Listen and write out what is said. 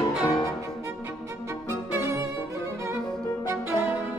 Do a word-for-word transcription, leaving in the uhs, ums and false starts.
(no speech)